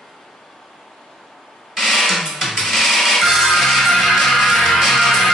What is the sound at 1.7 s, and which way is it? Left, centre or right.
Music, centre.